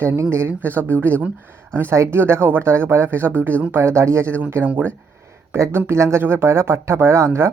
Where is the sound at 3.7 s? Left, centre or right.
Right.